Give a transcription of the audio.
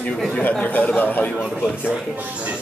You had in your head about how you wanted to play the character?